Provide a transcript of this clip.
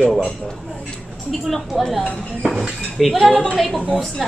Jowa pa. Hindi ko lang po alam. April? Wala namang naipopost na.